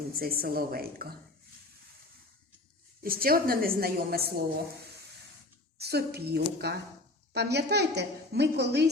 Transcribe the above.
Цей соловейко. І ще одне незнайоме слово — сопілка. Пам'ятаєте, ми колись